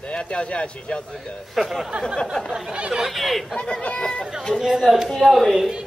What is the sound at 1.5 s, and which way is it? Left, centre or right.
Speech, centre.